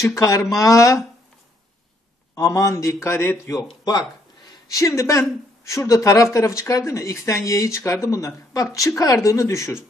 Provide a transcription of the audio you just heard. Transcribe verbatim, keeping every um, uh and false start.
Çıkarma aman dikkat et yok. Bak şimdi ben şurada taraf tarafı çıkardım ya. X'ten Y'yi çıkardım bundan. Bak çıkardığını düşür.